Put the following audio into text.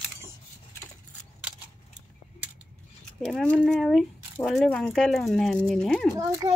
ఏమేమి ఉన్నాయి అవి? ఓన్లీ వంకాయలే ఉన్నాయి అన్నీ.